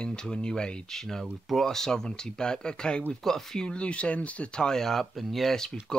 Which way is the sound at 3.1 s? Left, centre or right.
Centre.